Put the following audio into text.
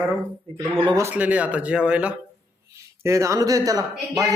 इकडे मुलं बसलेली आता जेवायला. हे आणू दे त्याला भाजी.